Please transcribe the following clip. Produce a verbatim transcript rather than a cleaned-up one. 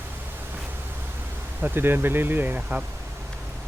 เราจะเดินไปเรื่อยๆนะครับ